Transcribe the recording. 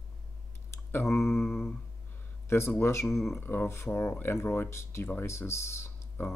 There's a version for Android devices.